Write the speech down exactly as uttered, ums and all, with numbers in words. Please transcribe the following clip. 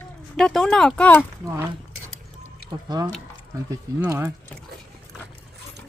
Đó tú nào có. Nó có có anh thì chỉ nó.